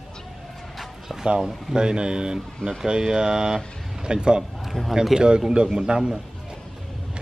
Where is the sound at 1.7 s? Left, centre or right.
Right.